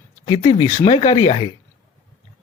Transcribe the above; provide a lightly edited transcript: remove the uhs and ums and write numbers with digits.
किती विस्मयकारी आहे.